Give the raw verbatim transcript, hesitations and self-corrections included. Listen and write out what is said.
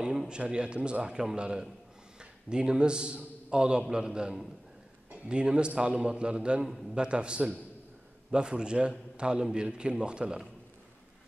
Shariatimiz ahkomlari, dinimiz odoblaridan, dinimiz ta'limotlaridan batafsil, bafurja ta'lim berib kelmoqdalar.